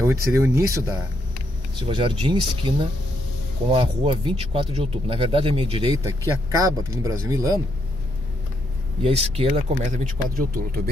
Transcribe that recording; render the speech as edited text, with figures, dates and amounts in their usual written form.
Seria o início da Silva Jardim, esquina com a rua 24 de Outubro. Na verdade, a minha direita aqui acaba no Brasil Milano e a esquerda começa 24 de Outubro. Estou bem